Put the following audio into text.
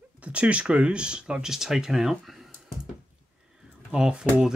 The two screws that I've just taken out are for